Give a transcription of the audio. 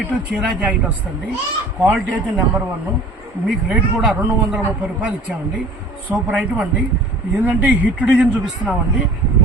చీరా జాకెట్ వస్తుంది. క్వాలిటీ అయితే నెంబర్ 1. మీకు రేటు కూడా 230 రూపాయలు ఇచ్చామండి. సూపర్ ఐటమ్ అండి. ఏంటంటే హిట్ డిజైన్ చూపిస్తున్నామండి.